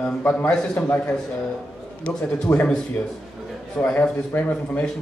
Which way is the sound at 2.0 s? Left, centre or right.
Centre.